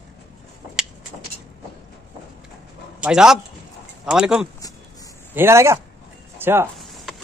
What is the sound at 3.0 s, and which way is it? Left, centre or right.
Speech, centre.